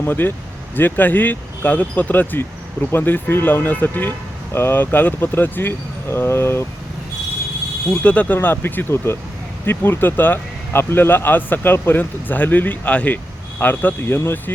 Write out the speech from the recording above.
मध्ये जे काही कागदपत्राची रूपांतरित फेरी लावण्यासाठी कागदपत्राची पूर्तता करणं अपेक्षित होतं, ती पूर्तता आपल्याला आज सकाळपर्यंत झालेली आहे. अर्थात NOC.